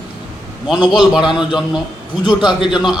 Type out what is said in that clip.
মনোবল বাড়ানোর জন্য, পুজোটাকে যেন।